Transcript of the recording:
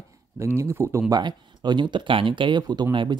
Những cái phụ tùng bãi. Rồi tất cả những cái phụ tùng này bây